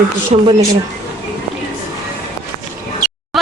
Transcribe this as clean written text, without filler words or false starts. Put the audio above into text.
Thang bo nai.